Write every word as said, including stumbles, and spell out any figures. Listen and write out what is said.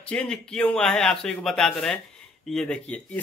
Change किए हुआ है, आप सभी को बता दे रहे हैं। ये देखिए।